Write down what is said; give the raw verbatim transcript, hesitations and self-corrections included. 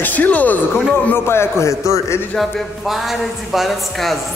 Estiloso. Como meu, meu pai é corretor, ele já vê várias e várias casas.